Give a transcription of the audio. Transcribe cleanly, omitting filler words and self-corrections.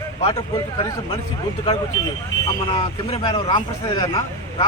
Water poles కనీసం మనిషి గొంతు కాడికి వచ్చింది. మన కెమెరామ్యాన్ రాంప్రసాద్ గారిన.